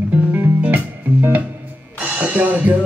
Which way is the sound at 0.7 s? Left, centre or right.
Right.